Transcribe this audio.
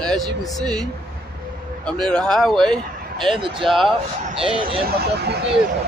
As you can see, I'm near the highway and the job and in my company vehicle.